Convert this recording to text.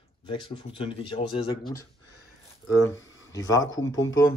Wechsel funktioniert wirklich auch sehr, sehr gut. Die Vakuumpumpe.